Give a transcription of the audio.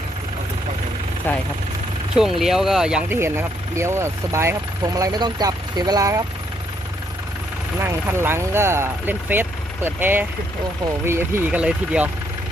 ใช่ครับ ช่วงเลี้ยวก็อย่างที่เห็นนะครับ เลี้ยวก็สบายครับพวงมาลัยไม่ต้องจับเสียเวลาครับ นั่งคันหลังก็เล่นเฟซเปิดแอร์โอ้โห VIP กันเลยทีเดียว